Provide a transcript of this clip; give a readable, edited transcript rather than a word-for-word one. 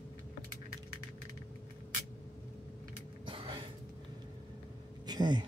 Okay.